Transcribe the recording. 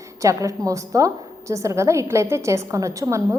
Chocolate మౌస్తో. చూసారు కదా, ఇట్లయితే చేసుకోనొచ్చు మనము.